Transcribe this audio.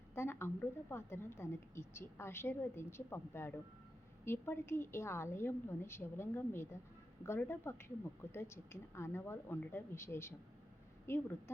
తన అమృత పాత్రను తనకు ఇచ్చి ఆశీర్వదించి పంపాడు. ఇప్పటికీ ఈ ఆలయంలోని శివలింగం మీద గరుడ పక్షి ముక్కుతో చెక్కిన ఆనవాలు ఉండటం విశేషం. ఈ వృత్తాంతం.